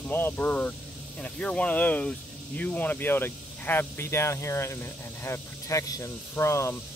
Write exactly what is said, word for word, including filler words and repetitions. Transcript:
Small bird, and if you're one of those, you want to be able to have be down here and, and have protection from